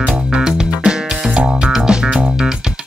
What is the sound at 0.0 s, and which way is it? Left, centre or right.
Music, centre.